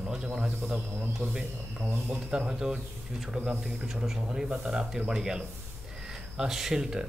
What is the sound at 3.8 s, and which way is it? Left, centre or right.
Speech, centre.